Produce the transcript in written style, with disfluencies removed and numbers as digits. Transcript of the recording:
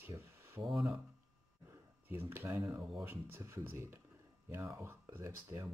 Hier vorne diesen kleinen orangen Zipfel seht. Ja, auch selbst der.